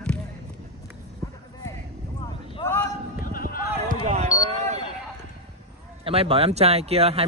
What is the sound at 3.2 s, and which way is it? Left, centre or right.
Run, left.